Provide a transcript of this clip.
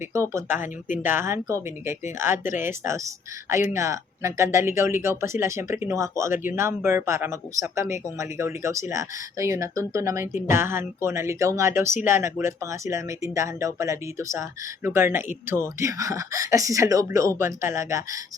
Ko puntahan yung tindahan ko, binigay ko yung address, tapos ayun nga, nagkandaligaw-ligaw pa sila. Siyempre kinuha ko agad yung number para mag-usap kami kung maligaw-ligaw sila. So yun, natunto naman yung tindahan ko, naligaw nga daw sila, nagulat pa nga sila na may tindahan daw pala dito sa lugar na ito, di ba? Kasi sa loob-looban talaga.